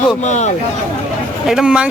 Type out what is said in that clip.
একদম মাংস।